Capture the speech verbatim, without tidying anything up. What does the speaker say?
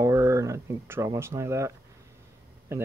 And I think drum or something like that. And